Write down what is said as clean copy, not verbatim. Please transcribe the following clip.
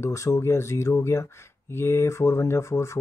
200 हो गया, 0 हो गया, ये 4 1 जा 4, 4।